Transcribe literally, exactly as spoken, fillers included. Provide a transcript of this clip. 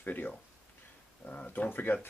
Video. Uh, don't forget.